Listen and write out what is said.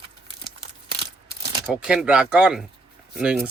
Token Dragon 1